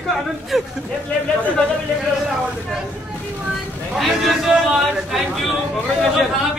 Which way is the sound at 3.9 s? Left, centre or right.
Centre.